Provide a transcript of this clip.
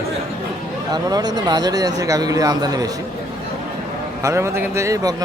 আর মোটামুটি কিন্তু মাঝারি রেঞ্জের গাভিগুলির আমদানি বেশি হাটের মধ্যে। কিন্তু এই বকনা।